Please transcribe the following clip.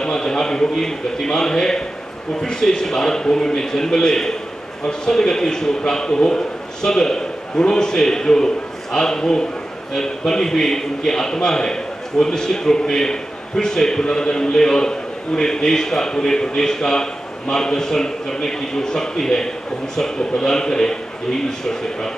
आत्मा जहाँ भी होगी वो गतिमान है, वो फिर से इस भारत भूमि में जन्म ले और सदगति उसको प्राप्त हो। सद गुणों से जो आज वो बनी हुई उनकी आत्मा है, वो निश्चित रूप में फिर से पुनर्जन्म ले और पूरे देश का, पूरे प्रदेश का मार्गदर्शन करने की जो शक्ति है वो हम सबको प्रदान करे, यही ईश्वर से प्रार्थना।